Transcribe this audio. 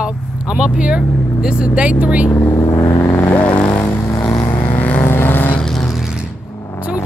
I'm up here. This is day 3. Two.